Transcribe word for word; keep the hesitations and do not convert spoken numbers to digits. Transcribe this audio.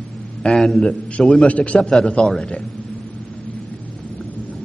And so we must accept that authority.